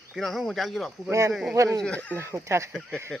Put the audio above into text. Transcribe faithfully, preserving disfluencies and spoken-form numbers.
พี่น้องเฮาฮู้จักอยู่ดอกผู้เพิ่น แม่นผู้เพิ่น เคยซื้อ รู้จัก